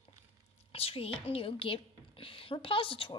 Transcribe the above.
Let's create a new Git repository.